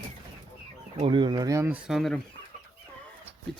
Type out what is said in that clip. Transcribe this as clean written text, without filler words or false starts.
oluyorlar. Yalnız sanırım bir